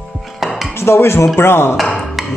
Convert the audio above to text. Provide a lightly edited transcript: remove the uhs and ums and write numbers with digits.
知道为什么不让？